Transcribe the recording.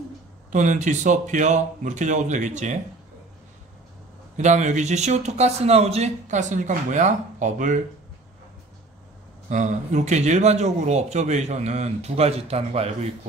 또는 disappear 뭐 이렇게 적어도 되겠지. 그 다음에 여기 이제 CO2 가스 나오지? 가스니까 뭐야? 버블. 이렇게 이제 일반적으로 observation은 두 가지 있다는 거 알고 있고.